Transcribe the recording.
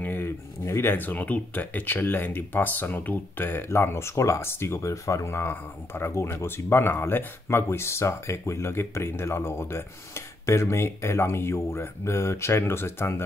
In evidenza sono tutte eccellenti, passano tutte l'anno scolastico, per fare un paragone così banale, ma questa è quella che prende la lode. Per me è la migliore, 170.